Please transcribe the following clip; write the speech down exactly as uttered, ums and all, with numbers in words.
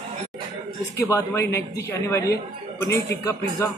इसके बाद हमारी नेक्स्ट डिश आने वाली है पनीर टिक्का पिज़्ज़ा।